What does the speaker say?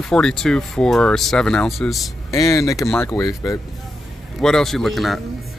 42 for 7 ounces. And they can microwave, babe. What else you looking at?